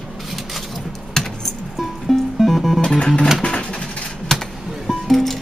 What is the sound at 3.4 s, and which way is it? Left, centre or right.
Guitar, left.